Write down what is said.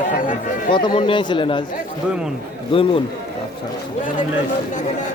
কত মন নিয়ে আইছিলেন আজ? 2 মন। 2 মন। আচ্ছা।